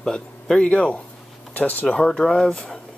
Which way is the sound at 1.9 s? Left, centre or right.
Centre.